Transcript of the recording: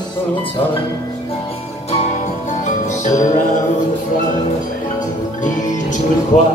Summertime. Sit around the fire, no need to inquire.